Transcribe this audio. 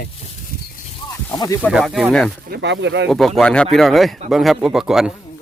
เอามา10 กระดอก ครับทีมงาน ปลาเบือด อุปกรณ์ครับพี่น้องเอ้ยเบิ้งครับอุปกรณ์